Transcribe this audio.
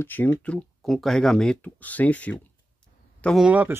Multímetro com carregamento sem fio. Então vamos lá, pessoal.